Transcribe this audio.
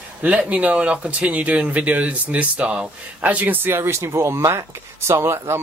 Let me know and I'll continue doing videos in this style. As you can see, I recently brought a Mac, so I'm